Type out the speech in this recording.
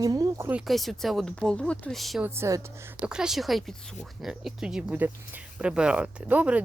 Мокро, якесь оце от болото ще оце, от, то краще хай підсохне. І тоді буде прибирати. Добре.